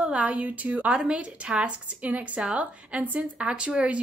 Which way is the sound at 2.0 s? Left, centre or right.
Right.